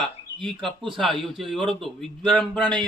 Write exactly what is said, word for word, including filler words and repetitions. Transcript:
ಈ ಕಪ್ಪು ಸಹ ಇವ್- ಇವರದ್ದು ವಿಜೃಂಭಣೆ.